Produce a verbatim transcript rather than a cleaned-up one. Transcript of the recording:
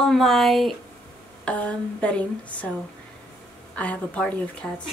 My um, bedding, so I have a party of cats.